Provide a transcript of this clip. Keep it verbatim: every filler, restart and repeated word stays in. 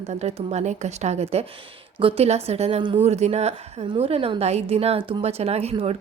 ಅಂತಂದರೆ ತುಂಬಾ ಕಷ್ಟ ಆಗುತ್ತೆ. ಗೊತ್ತಿಲ್ಲ, ಸಡನ್ನಾಗಿ ಮೂರು ದಿನ, ಮೂರೇನೋ ಒಂದು ಐದು ದಿನ ತುಂಬ ಚೆನ್ನಾಗಿ ನೋಡಿ.